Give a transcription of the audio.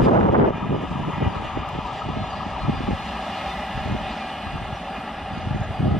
(no speech)